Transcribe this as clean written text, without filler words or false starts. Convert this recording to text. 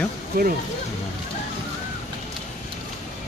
그럼.